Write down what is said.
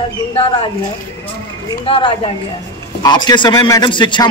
गुंडा राज है, गुंडा राज आ गया है। आपके समय मैडम शिक्षा।